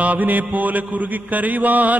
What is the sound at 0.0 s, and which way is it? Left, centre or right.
Mantra, right.